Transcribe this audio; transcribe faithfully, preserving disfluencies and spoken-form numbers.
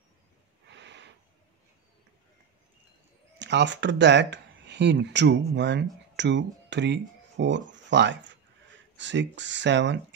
After that he drew one, two, three, four, five, six, seven,